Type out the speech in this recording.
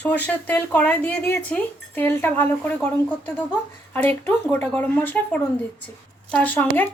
সর্ষের তেল কড়াই দিয়ে দিয়েছি, তেলটা ভালো করে গরম করতে দেবো। আর একটু গোটা গরম মশলা ফোড়ন দিচ্ছি, তার সঙ্গে।